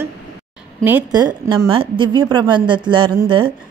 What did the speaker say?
நேற்று நம்ம திவ்ய பிரபந்தத்திலிருந்து.